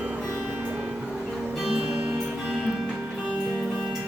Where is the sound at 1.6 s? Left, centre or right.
Centre.